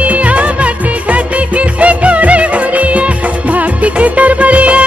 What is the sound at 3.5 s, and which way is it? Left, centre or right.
Music of bollywood, right.